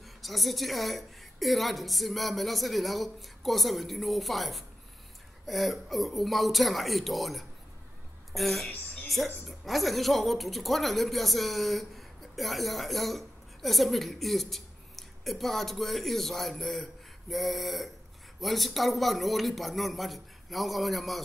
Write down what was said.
Sasithi irandi lisimeme laselila ko 1705 uma uthenga idola. Ngase ngisho kodwa ukuthi khona lempi yase Middle East ephakathi kweIsrael ne well, siqala kuba no Lebanon manje nawo amanye amazwe.